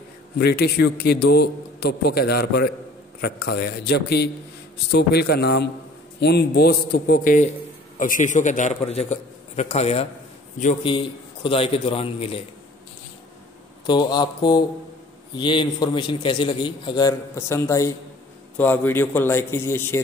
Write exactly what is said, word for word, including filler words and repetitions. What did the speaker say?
British युग की दो तोपों के आधार पर रखा गया, जबकि स्तूप हिल का नाम उन बौद्ध स्तूपों के अवशेषों के आधार पर जगह रखा गया जो कि खुदाई के दौरान मिले। तो आपको ये इन्फॉर्मेशन कैसी लगी? अगर पसंद आई तो आप वीडियो को लाइक कीजिए, शेयर।